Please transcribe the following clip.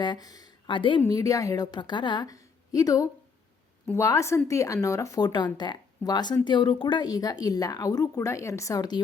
ಅದೇ ಮೀಡಿಯಾ ಹೇಳೋ ಪ್ರಕಾರ ಇದು ವಾಸಂತಿ ಅನ್ನೋರ ಫೋಟೋ ಅಂತೆ. ವಾಸಂತಿ ಅವರು ಕೂಡ ಈಗ ಇಲ್ಲ. ಅವರು ಕೂಡ 2007.